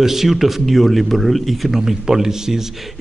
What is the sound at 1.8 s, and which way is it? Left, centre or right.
Speech, centre.